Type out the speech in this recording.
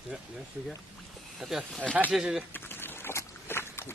来，试试。对，哎，还是。